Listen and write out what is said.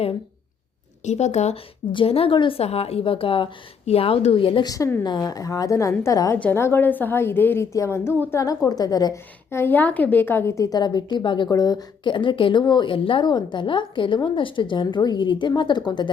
ಇವಾಗ ಜನಗಳು ಸಹ, ಇವಾಗ ಯಾವುದು ಎಲೆಕ್ಷನ್ ಆದ ನಂತರ ಜನಗಳು ಸಹ ಇದೇ ರೀತಿಯ ಒಂದು ಉತ್ತರನ ಕೊಡ್ತಾಯಿದ್ದಾರೆ. ಯಾಕೆ ಬೇಕಾಗಿತ್ತು ಈ ಥರ ಬಿಟ್ಟಿ ಭಾಗ್ಯಗಳು? ಅಂದರೆ ಕೆಲವು, ಎಲ್ಲರೂ ಅಂತಲ್ಲ, ಕೆಲವೊಂದಷ್ಟು ಜನರು ಈ ರೀತಿ ಮಾತಾಡ್ಕೊತಿದ್ದಾರೆ.